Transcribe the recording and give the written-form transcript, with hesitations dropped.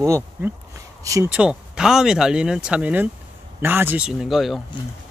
응? 신초 다음에 달리는 참외는 나아질 수 있는 거예요.